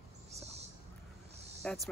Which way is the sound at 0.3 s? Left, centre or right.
Centre.